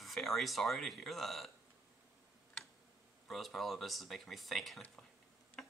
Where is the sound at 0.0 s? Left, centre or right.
Centre.